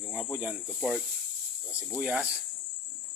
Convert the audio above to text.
Yung nga po dyan, ito pork, ito sibuyas.